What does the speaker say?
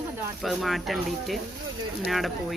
അപ്പോൾ അത് മാറ്റണ്ടിട്ട് അങ്ങനെ അവിടെ പോയി.